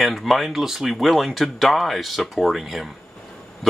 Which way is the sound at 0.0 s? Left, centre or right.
Centre.